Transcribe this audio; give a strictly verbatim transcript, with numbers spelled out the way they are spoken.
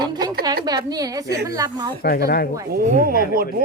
แข็งๆแบบนี้ไอ้สิมันรับเหมา ใส่ก็ได้ โอ้บ่ปวด